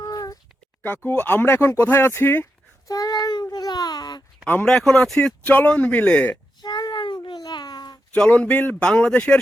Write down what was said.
কাকু, আমরা এখন কোথায় আছি? আমরা এখন আছি চলন বিলে। চলন বিল বাংলাদেশের।